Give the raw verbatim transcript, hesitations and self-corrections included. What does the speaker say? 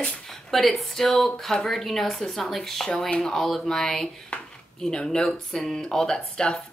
But it's still covered, you know, so it's not like showing all of my, you know, notes and all that stuff.